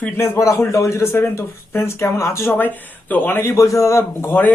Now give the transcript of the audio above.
Fitness বা রাহুল 007। তো friends, কেমন আছে সবাই? তো অনেকেই বলছে দাদা ঘরে।